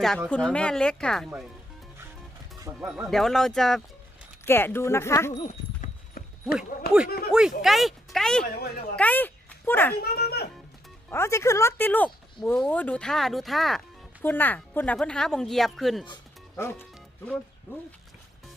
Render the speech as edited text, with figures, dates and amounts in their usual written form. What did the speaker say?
จากคุณแม่เล็กค่ะ เดี๋ยวเราจะแกะดูนะคะ อุ้ยอุ้ยอุ้ยไก่ไก่ไก่พูดอ่ะอ๋อจะขึ้นรถติลูกโอ้ดูท่าดูท่าพุ่นน่ะพุ่นน่ะเพิ่นหาบงเหยียบขึ้น เอาดูดู